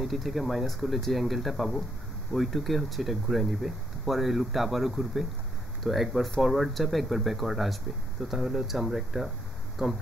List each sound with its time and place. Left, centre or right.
0.0 s speech: centre
9.8 s speech: centre